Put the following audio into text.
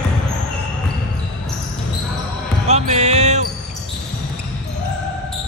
8秒。